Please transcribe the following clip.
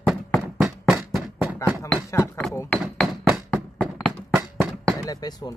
ออกตามธรรมชาติครับผม ไปไร่ไปสวน